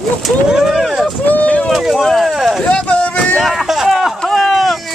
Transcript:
Look at that! Yeah, baby!